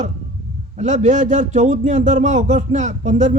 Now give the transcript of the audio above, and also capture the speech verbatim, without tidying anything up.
એટલે બે હજાર ચૌદની અંદરમાં ઓગસ્ટના પંદરમી.